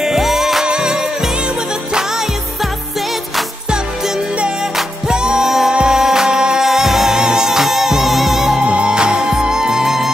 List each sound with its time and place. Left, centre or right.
0.0 s music: centre
5.0 s music: centre
8.6 s music: right